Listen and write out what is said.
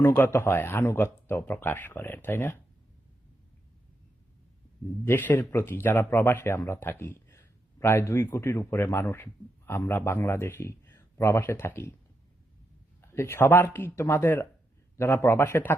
অনুগত হয়, আনুগত্য প্রকাশ করে, তাই না? দেশের প্রতি যারা প্রবাসে আমরা থাকি, প্রায় 2 কোটির উপরে মানুষ আমরা বাংলাদেশি প্রবাসে থাকি। সবার কি তোমাদের যারা প্রবাসে থাক।